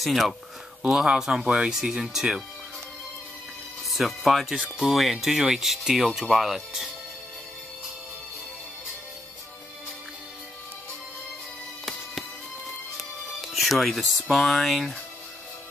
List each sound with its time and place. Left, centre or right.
0.0 s speech: centre
3.9 s speech: centre
13.4 s speech: centre